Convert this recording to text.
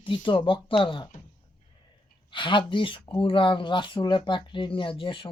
শিক্ষিত বক্তারা হাদিস, কুরআন, রাসুলে পাকড়ে নিয়ে যে।